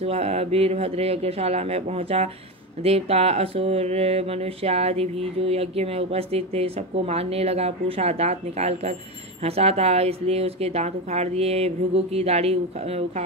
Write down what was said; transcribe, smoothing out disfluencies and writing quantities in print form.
वीरभद्र यज्ञशाला में पहुंचा। देवता, असुर, मनुष्य आदि भी जो यज्ञ में उपस्थित थे सबको मारने लगा। पूषा दांत निकाल कर हंसा था, इसलिए उसके दांत उखाड़ दिए। भृगु की दाढ़ी उखाड़।